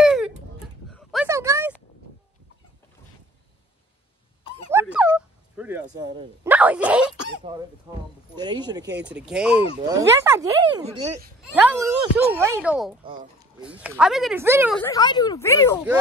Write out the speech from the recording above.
What's up, guys? What the? Pretty outside, ain't it? No, it ain't. They call that the calm before. Yeah, you should have came to the game, bro. Yes, I did. You did? No, it was too late, though. Yeah, I making this video. Say hi to the video, bro.